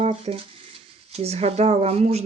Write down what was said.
І згадала, можна.